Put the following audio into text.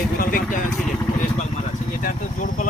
প্রত্যেকটা আছে red. Red Palmer আছে। এটা তো জোড় কলম।